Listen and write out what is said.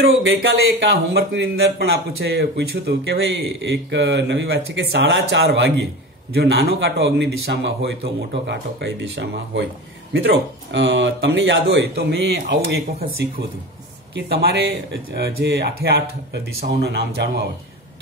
મિત્રો, ગઈકાલે એક આ હોમવર્કની અંદર પણ પૂછ્યું હતું કે ભાઈ, એક નવી વાત છે કે 4:30 વાગ્યે જો નાનો કાંટો અગ્નિ દિશામાં હોય તો મોટો કાંટો કઈ દિશામાં હોય? મિત્રો, તમને યાદ હોય તો મેં આવું એક વખત શીખવું હતું કે તમારે જે આઠે આઠ દિશાઓના નામ જાણવા હોય.